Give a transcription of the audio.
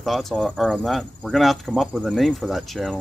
Thoughts are on that. We're going to have to come up with a name for that channel.